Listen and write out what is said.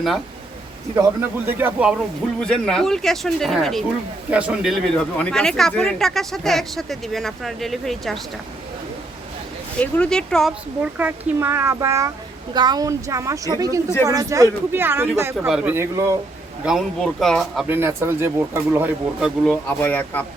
না, দিতে হবে না বলতে কি আপু, আবার ভুল বুঝেন না। Full cash on delivery. Full cash on delivery হবে। অনেক আছে মানে কাপড়ের টাকার সাথে একসাথে দিবেন আপনার ডেলিভারি চার্জটা। এগুলো দিয়ে টপস, বোরখা, খিমার, আবা, গাউন, জামা সবই কিন্তু করা যায়। খুবই আরামদায়ক তৈরি করতে পারবে। কাপড়। এগুলো গাউন বোরকা, আপনি ন্যাচারাল যে বোরকাগুলো হয়, বোরকাগুলো, আবায়া, কাপ।